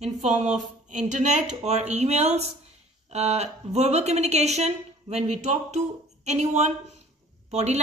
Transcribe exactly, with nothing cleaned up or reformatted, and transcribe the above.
in form of internet or emails, uh, verbal communication when we talk to anyone, body.